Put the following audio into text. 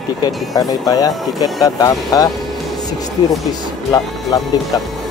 Ticket दिखा नहीं पाया। टिकट का दाम था 60 रुपीज़ लामडिंग तक।